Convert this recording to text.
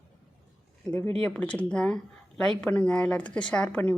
இந்த வீடியோ பிடிச்சிருந்தா லைக் பண்ணுங்கள், எல்லாத்துக்கும் ஷேர் பண்ணி.